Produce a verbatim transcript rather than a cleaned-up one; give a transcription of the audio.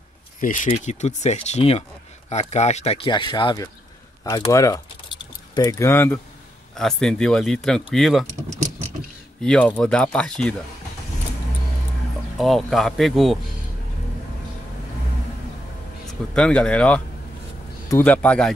Fechei aqui tudo certinho, ó. A caixa tá aqui, a chave, ó. Agora, ó, pegando, acendeu ali tranquilo, ó. E ó, vou dar a partida. Ó, o carro pegou. Escutando, galera, ó. Tudo apagadinho.